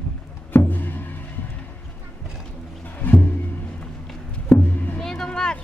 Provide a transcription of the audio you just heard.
นี่ต้องวาด